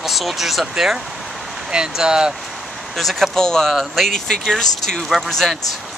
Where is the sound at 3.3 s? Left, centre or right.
Centre.